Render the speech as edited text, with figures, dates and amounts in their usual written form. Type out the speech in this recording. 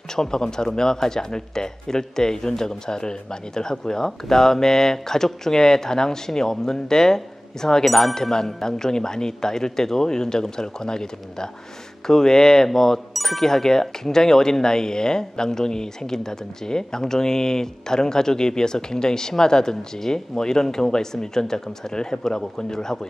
초음파 검사로 명확하지 않을 때, 이럴 때 유전자 검사를 많이들 하고요. 그 다음에 가족 중에 다낭신이 없는데 이상하게 나한테만 낭종이 많이 있다, 이럴 때도 유전자 검사를 권하게 됩니다. 그 외에 뭐 특이하게 굉장히 어린 나이에 낭종이 생긴다든지, 낭종이 다른 가족에 비해서 굉장히 심하다든지 뭐 이런 경우가 있으면 유전자 검사를 해보라고 권유를 하고